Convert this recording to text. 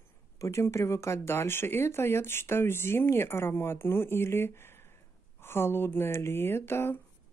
Будем привыкать дальше. И это, я считаю, зимний аромат. Ну или холодное лето.